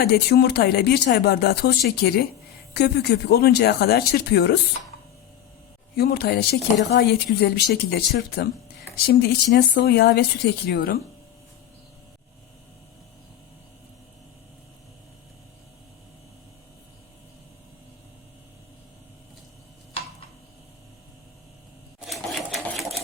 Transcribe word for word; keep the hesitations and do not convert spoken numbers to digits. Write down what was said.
Adet yumurtayla bir çay bardağı toz şekeri köpük köpük oluncaya kadar çırpıyoruz. Yumurtayla şekeri gayet güzel bir şekilde çırptım. Şimdi içine sıvı yağ ve süt ekliyorum.